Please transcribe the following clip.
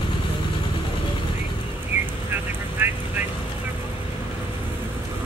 Eerste straat nummer 15 bij de Polderbos.